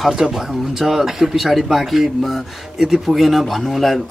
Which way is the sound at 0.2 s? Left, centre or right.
Centre.